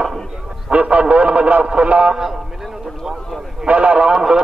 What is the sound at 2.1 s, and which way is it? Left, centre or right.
Speech, centre.